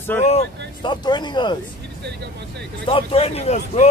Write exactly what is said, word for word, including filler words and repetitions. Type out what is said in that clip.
Sir. Bro, stop threatening us. Stop threatening us, bro.